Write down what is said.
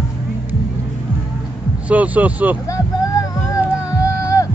So, so, so.